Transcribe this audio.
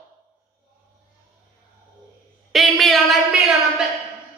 Il Milan, beh.